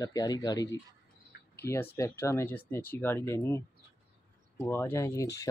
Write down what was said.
प्यारी गाड़ी जी, किया स्पेक्ट्रा में जिसने अच्छी गाड़ी लेनी है वो आ जाए जी।